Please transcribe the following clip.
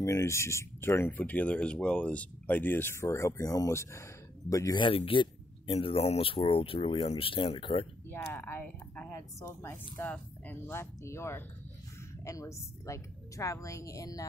Communities she's starting to put together, as well as ideas for helping homeless. But you had to get into the homeless world to really understand it, correct? Yeah, I had sold my stuff and left New York and was like traveling in.